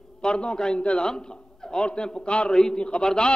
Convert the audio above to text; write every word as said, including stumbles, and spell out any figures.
पर्दों का इंतजाम था, औरतें पुकार रही थी, खबरदार।